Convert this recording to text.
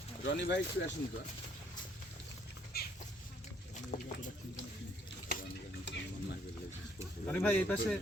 রনি ভাই একটু আসুন তো। রনি ভাই এই পাশে।